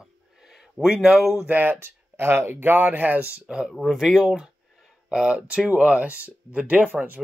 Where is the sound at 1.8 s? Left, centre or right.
Right.